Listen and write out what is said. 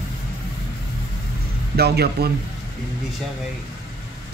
Daog yapon. Hindi siya kay.